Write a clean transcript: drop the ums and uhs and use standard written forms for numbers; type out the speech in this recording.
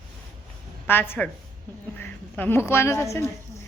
પાછળ મૂકવાનું તો છે ને.